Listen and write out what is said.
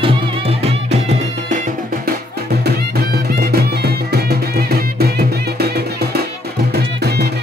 (no speech)